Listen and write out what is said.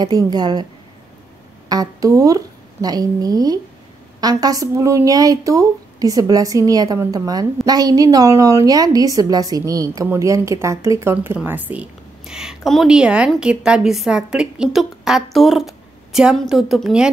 Tinggal atur. Nah, ini angka 10-nya itu di sebelah sini ya teman-teman. Nah, ini 00-nya di sebelah sini. Kemudian kita klik konfirmasi. Kemudian kita bisa klik untuk atur jam tutupnya.